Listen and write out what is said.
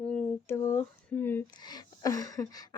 তো।